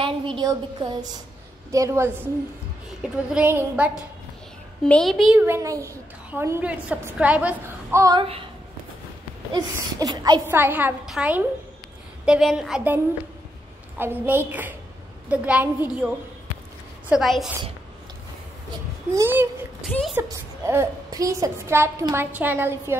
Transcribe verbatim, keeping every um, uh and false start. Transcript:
Video because there was it was raining, but maybe when I hit hundred subscribers, or if, if, if I have time, then then I will make the grand video. So guys, leave please subs-, uh, please subscribe to my channel if you're